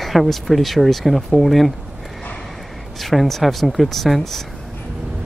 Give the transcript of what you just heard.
I was pretty sure he's going to fall in. His friends have some good sense.